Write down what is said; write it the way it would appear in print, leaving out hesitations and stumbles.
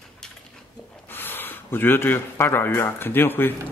我觉得这个八爪鱼啊，肯定会。